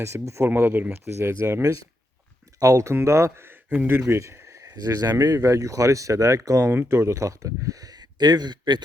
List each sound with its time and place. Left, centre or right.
0.0 s speech: right
2.6 s speech: right
4.0 s a sound: right
4.6 s speech: right